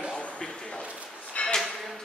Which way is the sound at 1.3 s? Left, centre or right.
Left.